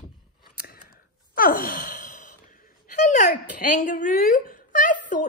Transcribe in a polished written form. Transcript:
Oh, hello, kangaroo. I thought